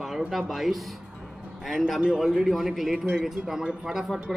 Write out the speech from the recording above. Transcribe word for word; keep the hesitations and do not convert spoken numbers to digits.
বারোটা বাইশ অ্যান্ড আমি অলরেডি অনেক লেট হয়ে গেছি, তো আমাকে ফাটাফাট করে।